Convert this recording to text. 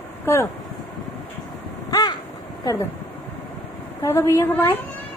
करो, आ कर दो, कर दो भैया को बाय।